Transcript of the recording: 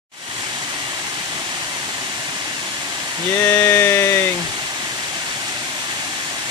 Yay!